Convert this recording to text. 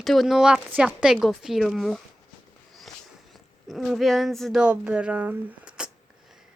Kontynuacja tego filmu. Więc dobra.